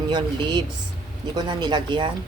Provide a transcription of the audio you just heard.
Onion leaves. Hindi ko na nilagyan.